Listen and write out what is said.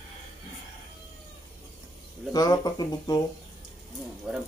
Sarap pati buto. Walang.